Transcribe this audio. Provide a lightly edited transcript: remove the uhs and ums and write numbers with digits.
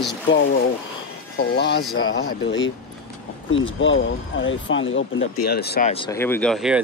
Queensboro Plaza, I believe. Queensboro. Oh, they finally opened up the other side. So here we go. Here.